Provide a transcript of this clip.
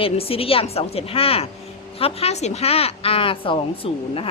เป็นซีรีส์ยาง 275/55 R20 นะคะ